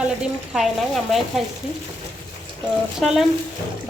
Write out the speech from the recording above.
ডিম খায় নাই, আমরাই খাইছি। তো চলেন।